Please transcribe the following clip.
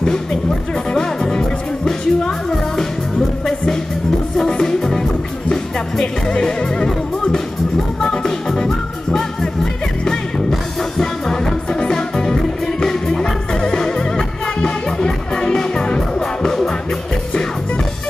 Stupid words are fun. Words can put you on the run. Mots pressés, mots sensés, mots qui disent la vérité. Mots maudits, mots bandits, mots qui volent très des prix. Ram sam sam, ram sam sam, ram sam sam.